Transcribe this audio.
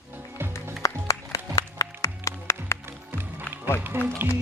Roy.